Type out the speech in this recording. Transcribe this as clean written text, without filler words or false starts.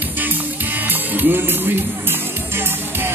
Good to me.